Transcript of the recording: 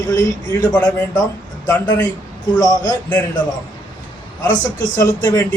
ஈடுபட வேண்டாம், தண்டனைக்குள்ளாக நேரிடலாம். அரசுக்கு செலுத்த வேண்டிய.